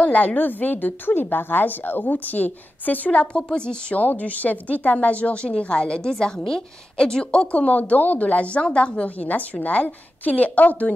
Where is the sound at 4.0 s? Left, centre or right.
Left.